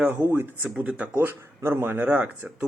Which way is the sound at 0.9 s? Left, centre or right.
Right.